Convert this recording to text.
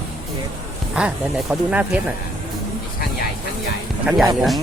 ไหนๆขอดูหน้าเพจหน่อย ช่างใหญ่ช่างใหญ่ ช่างใหญ่เลยนะ